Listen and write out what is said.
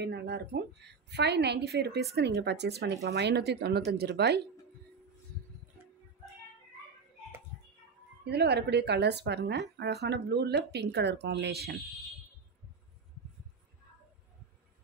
நல்லாயிருக்கும். 595 ருபீஸ்க்கு நீங்கள் பர்ச்சேஸ் பண்ணிக்கலாம். 595 ரூபாய். இதில் வரக்கூடிய கலர்ஸ் பாருங்கள். அழகான ப்ளூவில் pink colour combination.